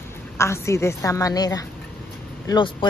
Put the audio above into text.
Así de esta manera. Los pueden.